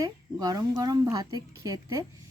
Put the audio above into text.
গরম গরম ভাতে খেতে।